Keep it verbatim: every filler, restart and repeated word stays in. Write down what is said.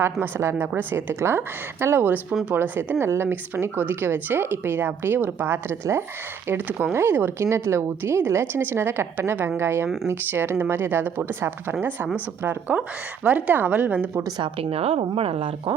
Chat masala இருந்தால் கூட சேர்த்துக்கலாம். நல்லா ஒரு ஸ்பூன் போல் சேர்த்து நல்லா மிக்ஸ் பண்ணி கொதிக்க வச்சு இப்போ இதை அப்படியே ஒரு பாத்திரத்தில் எடுத்துக்கோங்க. இது ஒரு கிண்ணத்தில் ஊற்றி இதில் சின்ன சின்னதாக கட் பண்ண வெங்காயம், மிக்சர் இந்த மாதிரி ஏதாவது போட்டு சாப்பிட்டு பாருங்கள், செம்ம சூப்பராக இருக்கும். வறுத்த அவல் வந்து போட்டு சாப்பிட்டிங்கனாலும் ரொம்ப நல்லாயிருக்கும்.